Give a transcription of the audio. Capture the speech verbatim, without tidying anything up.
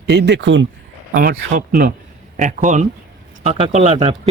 এই দেখুন আমার স্বপ্ন, এখন পাকা কলাটা।